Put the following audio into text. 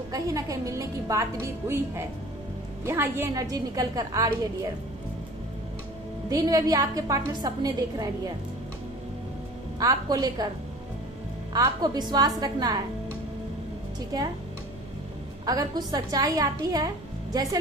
कहीं ना कहीं मिलने की बात भी हुई है। यहाँ ये एनर्जी निकल कर आ रही है डियर। दिन में भी आपके पार्टनर सपने देख रहे हैं डियर, आपको लेकर। आपको विश्वास रखना है, ठीक है। अगर कुछ सच्चाई आती है, जैसे।